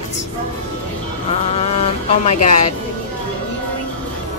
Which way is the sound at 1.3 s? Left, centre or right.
Centre.